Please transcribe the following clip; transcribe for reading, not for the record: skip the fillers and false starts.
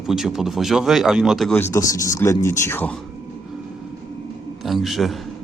Płycie podwoziowej, a mimo tego jest dosyć względnie cicho. Także.